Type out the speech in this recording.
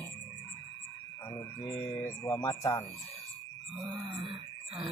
Anu di Gua Macan.